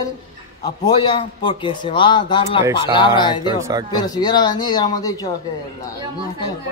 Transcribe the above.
Apoya porque se va a dar la palabra de Dios. Exacto. Pero si hubiera venido, hubiéramos dicho que la niña está.